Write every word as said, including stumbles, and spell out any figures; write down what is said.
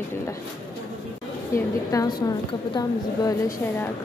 Şekilde. Girdikten sonra kapıdan bizi böyle şeyler.